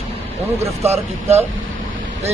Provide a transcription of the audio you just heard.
اوہنوں گرفتار کیتا۔ تے۔